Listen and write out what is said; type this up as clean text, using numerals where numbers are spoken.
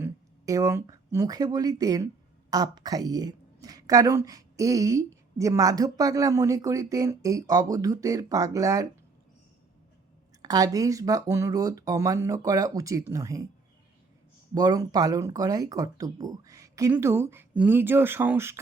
এবং মুখে বলিতেন আপ খাইয়ে। কারণ এই যে মাধব পাগলা মনে করিতেন এই অবধূতের পাগলার আদেশ বা অনুরোধ অমান্য করা উচিত নহে, বরং পালন করাই কর্তব্য। কিন্তু নিজ সংস্কার।